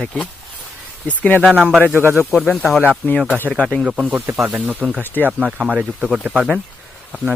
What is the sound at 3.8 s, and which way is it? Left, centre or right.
Speech, centre.